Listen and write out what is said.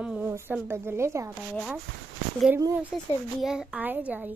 मौसम बदले जा रहा है यार, गर्मियों से सर्दियाँ आए जा रही।